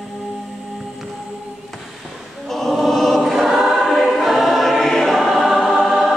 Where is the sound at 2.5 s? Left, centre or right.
Centre.